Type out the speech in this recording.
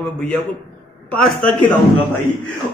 मैं भैया को पास्ता खिलाऊंगा भाई।